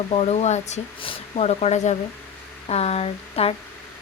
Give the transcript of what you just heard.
বড়ও আছে, বড় করা যাবে। আর তার।